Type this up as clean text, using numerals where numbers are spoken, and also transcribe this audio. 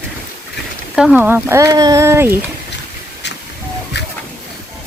ข้าวหอมเอ้ย